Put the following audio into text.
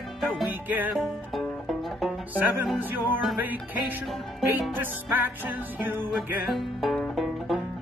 A weekend. Seven's your vacation, eight dispatches you again.